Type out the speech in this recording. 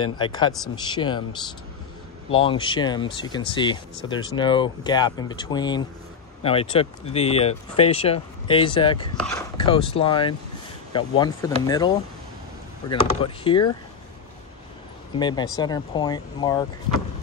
Then I cut some shims, long shims, you can see, so there's no gap in between. Now I took the fascia, AZEK, Coastline, got one for the middle. We're gonna put here. I made my center point mark.